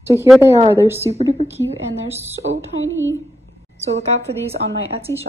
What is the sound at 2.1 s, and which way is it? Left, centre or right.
Speech, centre.